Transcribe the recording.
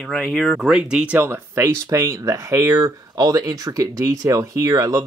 Right here. Great detail in the face paint, the hair, all the intricate detail here. I love